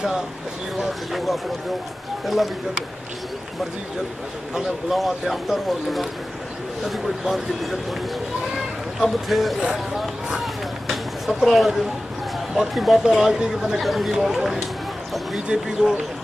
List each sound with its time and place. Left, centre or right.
0.7 s speech: centre
4.9 s speech: centre
7.2 s speech: centre
9.0 s speech: centre
10.4 s a sound: centre
12.5 s speech: centre